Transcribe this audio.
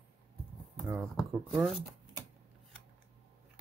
Code card.